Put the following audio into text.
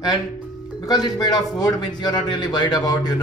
And because it's made of wood, means you're not really worried about,